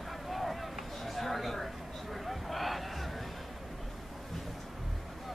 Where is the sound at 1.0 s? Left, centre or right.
Centre.